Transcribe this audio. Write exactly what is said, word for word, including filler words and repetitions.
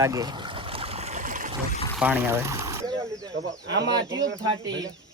લાગે પાણી આવે. આમાં ટ્યુબ ફાટી.